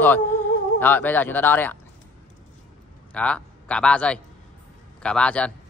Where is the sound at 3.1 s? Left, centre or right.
Centre.